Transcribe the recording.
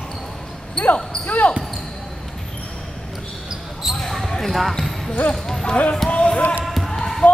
悠悠悠悠，得唔得啊？